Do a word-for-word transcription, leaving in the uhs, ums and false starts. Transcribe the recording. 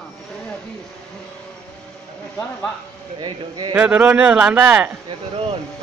Baterainya habis. Banget, Pak. Ya, hidupke. Ya turun ya lantai. Ya turun.